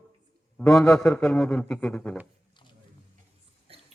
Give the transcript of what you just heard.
Donja सर्कलमधून ticket दिलं.